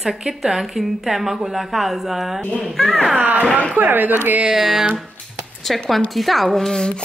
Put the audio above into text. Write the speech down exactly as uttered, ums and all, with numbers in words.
Sacchetto è anche in tema con la casa, eh. Ah, ma ancora vedo che c'è quantità comunque.